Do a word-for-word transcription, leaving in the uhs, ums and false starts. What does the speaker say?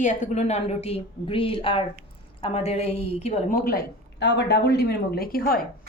এতগুলো নান রুটি, গ্রিল আর আমাদের এই কি বলে মোগলাই, তাও আবার ডাবল ডিমের মোগলাই কি হয়?